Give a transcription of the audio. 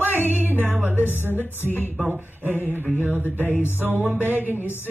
Now I listen to T-Bone every other day, so I'm begging you.